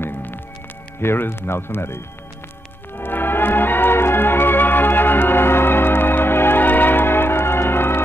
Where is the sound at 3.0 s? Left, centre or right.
Left.